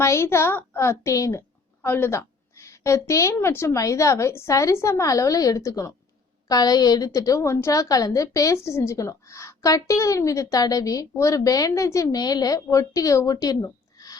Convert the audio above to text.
மைதா, தேன், அவ்வளோதான். தேன் மற்றும் மைதாவை சரிசம அளவில் எடுத்துக்கணும். எடுத்துட்டு ஒன்றாக கலந்து பேஸ்ட் செஞ்சுக்கணும். கட்டிகளின் மீது தடவி ஒரு பேண்டேஜ் மேலே ஒட்டிடணும்.